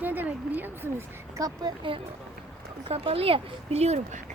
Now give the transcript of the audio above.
Ne demek biliyor musunuz? Kapı kapalı ya, biliyorum.